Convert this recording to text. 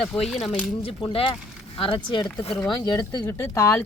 போய் நம்ம இஞ்சி பூண்டை அரைச்சி எடுத்துக்கிடுவோம். எடுத்துக்கிட்டு.